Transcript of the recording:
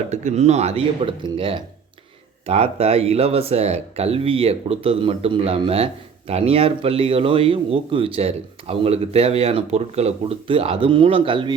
இன்னும் அதிகப்படுத்துங்க. தாத்தா இலவச கல்வியை கொடுத்தது மட்டும் இல்லாமல் தனியார் பள்ளிகளையும் ஊக்குவிச்சார். அவங்களுக்கு தேவையான பொருட்களை கொடுத்து அது மூலம் கல்வி.